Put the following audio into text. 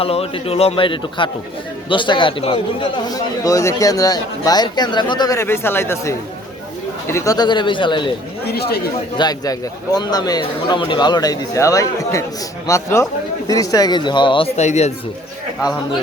ভালো, এটা একটু লম্বা, এটা একটু খাটো, 10 টাকা আটি মাত্র। তো ওই যে কেন্দ্রা, বাইরের কেন্দ্রা কত করে বেচা লাইতাছে? এটি কত করে বেচা লাইলে? 30 টাকা কেজি। যাক যাক যাক, কম দামে মোটামুটি ভালোটাই দিছে। হ্যাঁ ভাই, মাত্র 30 টাকা কেজি। হ, অস্তাই দিয়ে দিছে, আলহামদুলিল্লাহ।